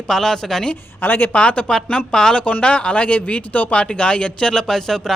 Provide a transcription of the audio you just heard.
పలాస కానీ, అలాగే పాతపట్నం, పాలకొండ, అలాగే వీటితో పాటుగా ఎచ్చెర్ల పరిసర